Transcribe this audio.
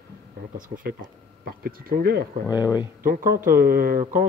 Hein, parce qu'on fait par petite longueur, quoi. Ouais, ouais. Donc quand